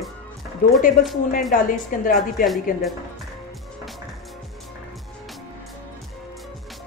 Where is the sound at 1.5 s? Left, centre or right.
Left.